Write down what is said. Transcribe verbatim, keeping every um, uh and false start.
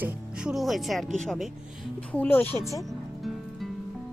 শুরু হয়েছে আর কি, সবে ফুলও এসেছে।